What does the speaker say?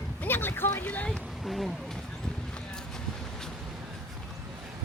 มันยัง record อยู่เลย โอ้